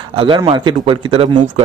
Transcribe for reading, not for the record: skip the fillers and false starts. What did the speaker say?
अगर मार्केट ऊपर की तरफ मूव